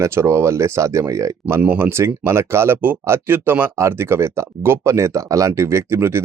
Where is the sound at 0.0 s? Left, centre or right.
Right.